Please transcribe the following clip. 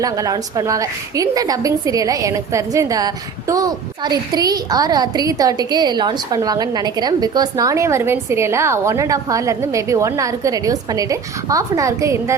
அங்கே லான்ச் பண்ணுவாங்க. இந்த டப்பிங் சீரியலை எனக்கு தெரிஞ்சு இந்த 2, சாரி, 3 ஆர் 3:30க்கு லான்ச் பண்ணுவாங்கன்னு நினைக்கிறேன். Because நானே வருவேன் சீரியலை 1.5 ஹவர்லேருந்து மேபி 1 ஹவருக்கு ரெடியூஸ் பண்ணிவிட்டு ஹாஃப் அன் ஹவருக்கு இந்த.